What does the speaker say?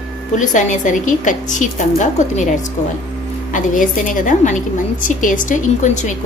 పులుసు అనేసరికి ఖచ్చితంగా కొత్తిమీర వేసుకోవాలి. అది వేస్తేనే కదా మనకి మంచి టేస్ట్ ఇంకొంచెం ఎక్కువ.